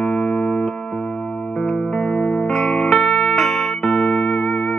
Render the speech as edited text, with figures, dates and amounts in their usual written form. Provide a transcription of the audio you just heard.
(no speech)